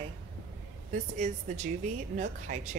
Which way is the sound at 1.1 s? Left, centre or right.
Right.